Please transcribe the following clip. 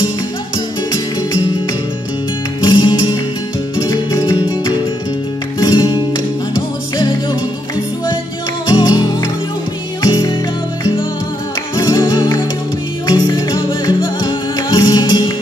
Anoche yo tuve un sueño, Dios mío será verdad, Dios mío será verdad.